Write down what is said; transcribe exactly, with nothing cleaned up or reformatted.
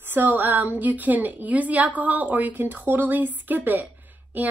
So um, you can use the alcohol or you can totally skip it.